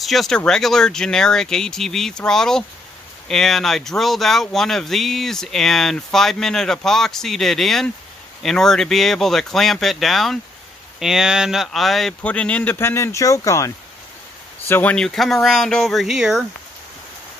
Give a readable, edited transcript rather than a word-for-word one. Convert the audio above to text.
It's just a regular generic ATV throttle, and I drilled out one of these and 5-minute epoxied it in order to be able to clamp it down, and I put an independent choke on. So when you come around over here,